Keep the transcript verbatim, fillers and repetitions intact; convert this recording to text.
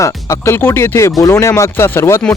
अक्कलकोट येथे बोलवण्यामागचा सर्वात मोठा.